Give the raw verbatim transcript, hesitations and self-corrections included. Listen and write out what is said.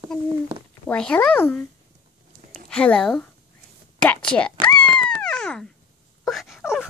And why, hello. Hello. Gotcha. Ah! Oh, oh.